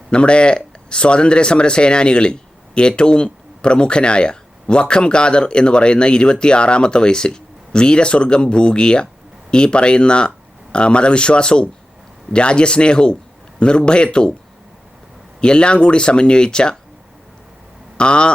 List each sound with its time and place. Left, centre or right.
0.1 s speech: left
15.4 s speech: centre
17.9 s speech: centre